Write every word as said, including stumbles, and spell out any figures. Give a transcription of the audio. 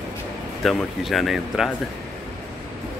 Estamos aqui já na entrada.